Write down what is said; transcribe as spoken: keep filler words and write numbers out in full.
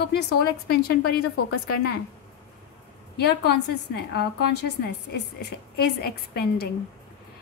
अपने soul expansion पर ही तो फोकस करना है। Your consciousness is is expanding.